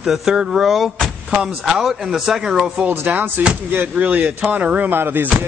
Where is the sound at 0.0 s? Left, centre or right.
Centre.